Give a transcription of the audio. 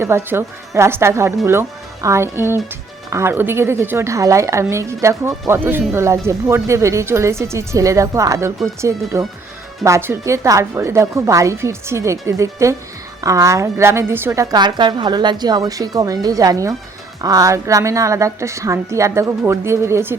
পাচ্ছ রাস্তাঘাটগুলো আর ইট, আর ওদিকে দেখেছো ঢালাই, আর মেঘ দেখো কত সুন্দর লাগছে। ভোট দিয়ে বেরিয়ে চলে এসেছি। ছেলে দেখো আদর করছে দুটো বাছুরকে। তারপরে দেখো বাড়ি ফিরছি দেখতে দেখতে। আর গ্রামের দৃশ্যটা কার কার ভালো লাগছে অবশ্যই কমেন্টে জানিও। আর গ্রামে না আলাদা একটা শান্তি। আর দেখো ভোট দিয়ে বেরিয়েছি।